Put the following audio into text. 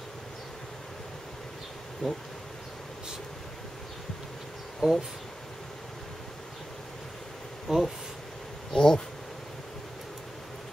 Off. Off. Off. Off.